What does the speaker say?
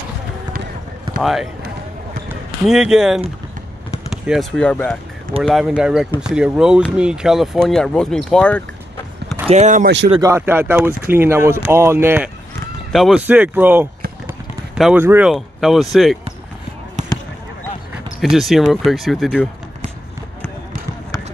Hi. Me again. Yes, we are back. We're live and direct from the city of Rosemead, California at Rosemead Park. Damn, I should have got that. That was clean. That was all net. That was sick, bro. That was real. That was sick. I just see them real quick, see what they do.